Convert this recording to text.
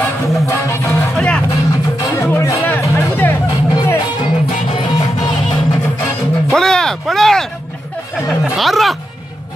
படு படு ஆறா.